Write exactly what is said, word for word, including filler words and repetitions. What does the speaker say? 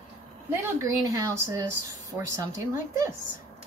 Little greenhouses for something like this.